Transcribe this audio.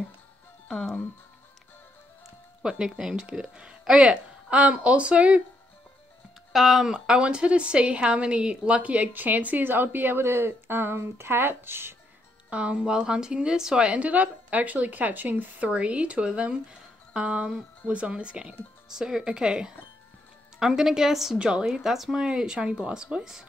What nickname to give it. Oh yeah, also, I wanted to see how many Lucky Egg Chanseys I would be able to catch while hunting this. So I ended up actually catching three. Two of them was on this game. So, okay. I'm gonna guess Jolly. That's my shiny Blastoise.